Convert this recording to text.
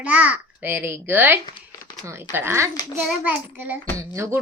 Very good. ఇక్కడ నువ్వు.